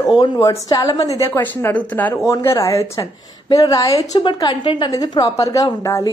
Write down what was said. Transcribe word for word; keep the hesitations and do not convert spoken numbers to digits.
Own words. చాలా మంది ఇదే క్వశ్చన్ అడుగుతున్నారు, ఓన్ గా రాయొచ్చు అని. మీరు రాయొచ్చు, బట్ కంటెంట్ అనేది ప్రాపర్ గా ఉండాలి.